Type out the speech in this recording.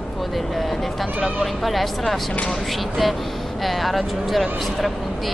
Del tanto lavoro in palestra siamo riuscite a raggiungere questi tre punti.